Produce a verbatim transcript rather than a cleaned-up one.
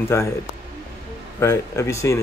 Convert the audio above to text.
Ahead, right? Have you seen it?